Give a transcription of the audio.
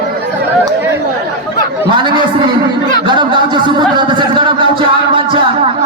माननीय श्री गडब गावचे सुपुत्र तसेच गडब गावचे आनबानच्या.